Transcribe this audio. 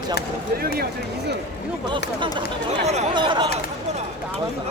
재영이 형, 저 2승.